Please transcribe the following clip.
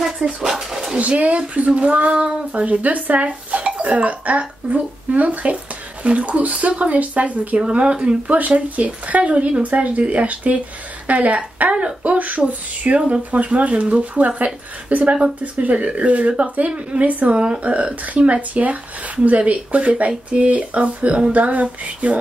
Accessoires. J'ai plus ou moins, enfin j'ai deux sacs à vous montrer. Donc, du coup ce premier sac donc, qui est vraiment une pochette qui est très jolie. Donc ça je l'ai acheté à la Halle aux chaussures. Donc franchement j'aime beaucoup. Après je sais pas quand est-ce que je vais le porter, mais c'est en tri-matière. Vous avez côté pailleté, un peu en daim, puis